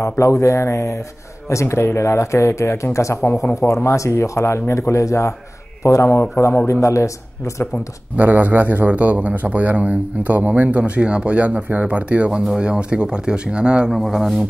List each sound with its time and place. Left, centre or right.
0.2 s speech: left
1.5 s speech: left
2.0 s speech: left
6.3 s a man's voice: left
6.7 s speech: left
8.2 s a man's voice: right
13.9 s speech: centre